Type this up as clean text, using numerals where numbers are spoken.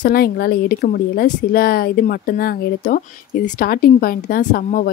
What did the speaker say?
எல்லாம் எங்களால் எடுக்க முடியலை, சில இது மட்டும்தான் நாங்கள் எடுத்தோம். இது ஸ்டார்டிங் பாயிண்ட் தான். செம்ம.